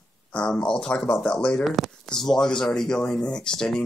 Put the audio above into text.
I'll talk about that later. This vlog is already going and extending.